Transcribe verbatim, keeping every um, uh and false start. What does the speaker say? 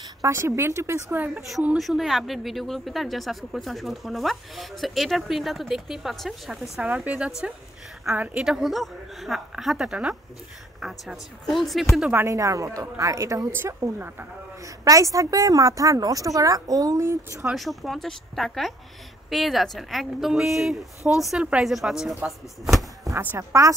পাশে বেলটি প্রেস করে রাখবেন সুন্দর সুন্দর আপডেট ভিডিওগুলো পেতে। আর যা সাবস্ক্রাইব করেছেন অসংখ্য ধন্যবাদ। সো এটার প্রিন্টটা তো দেখতেই পাচ্ছেন, সাথে সালোয়ার পেয়ে যাচ্ছেন। আর এটা হলো হাতাটা না? আচ্ছা আচ্ছা, ফুল স্লিভ কিন্তু বানিয়ে নেওয়ার মতো। আর এটা হচ্ছে ওড়নাটা। প্রাইস থাকবে মাথা নষ্ট করা, অনলি ছয়শো পঞ্চাশ টাকায় পেয়ে যাচ্ছেন, একদমই হোলসেল প্রাইসে পাচ্ছেন। আচ্ছা, পাঁচ।